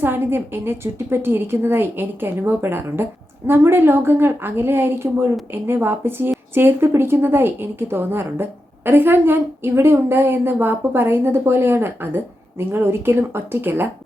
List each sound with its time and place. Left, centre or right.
0.0 s a woman's voice: right